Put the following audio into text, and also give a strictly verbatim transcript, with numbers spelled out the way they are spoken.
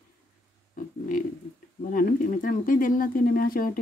මේ බලන්න මෙතන මොකේද එල්ලලා තියෙන්නේ මෙයා ෂර්ට්.